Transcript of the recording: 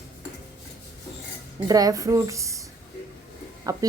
Dry fruits आपले.